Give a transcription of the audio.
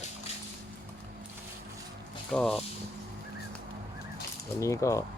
ก็ วันนี้ก็